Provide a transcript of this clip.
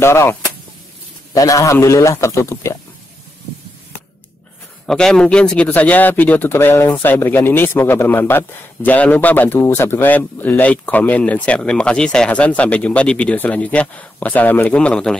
Dorong. Dan alhamdulillah tertutup ya. Oke, mungkin segitu saja video tutorial yang saya berikan ini. Semoga bermanfaat. Jangan lupa bantu subscribe, like, komen, dan share. Terima kasih. Saya Hasan. Sampai jumpa di video selanjutnya. Wassalamualaikum warahmatullahi.